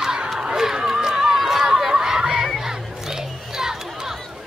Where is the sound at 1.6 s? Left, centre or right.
Right.